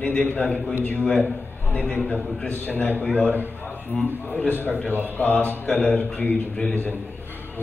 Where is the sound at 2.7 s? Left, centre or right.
Left.